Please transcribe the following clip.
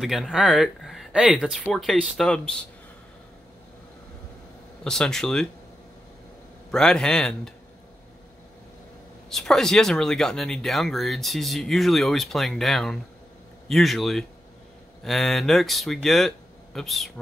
Again. Alright. Hey, that's 4K stubs. Essentially. Brad Hand. Surprised he hasn't really gotten any downgrades. He's usually always playing down. Usually. And next we get... Oops.